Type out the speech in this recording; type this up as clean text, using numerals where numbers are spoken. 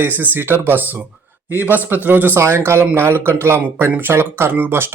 AC seater bus. ఈ bus ప్రతిరోజు సాయంకాలం 4 గంటల 30 నిమిషాలకు కర్నూలు బస్.